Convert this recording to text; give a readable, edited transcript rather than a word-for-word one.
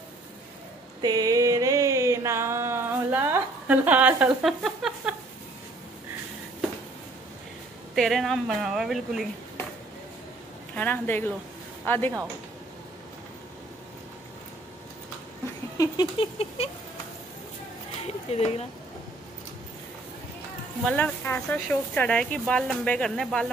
तेरे नाम ला ला ला ला। तेरे नाम बना हुआ है बिल्कुल ही, है ना। देख लो, आ दिखाओ। ये देखना, मतलब ऐसा शौक चढ़ा है कि बाल लंबे करने, बाल।